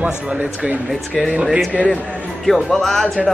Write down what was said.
Much. ल, let's go in, let's get in, let's get in. के हो, बवाल सेटअप।